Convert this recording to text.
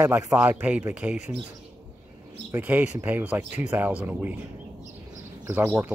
Had like 5 paid vacations. Vacation pay was like $2,000 a week because I worked a